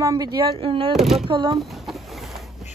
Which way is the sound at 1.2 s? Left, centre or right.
Centre.